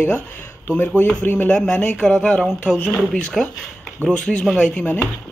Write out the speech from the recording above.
तो मेरे को ये फ्री मिला है। मैंने करा था अराउंड 1000 रुपीज़ का ग्रोसरीज़ मंगाई थी मैंने।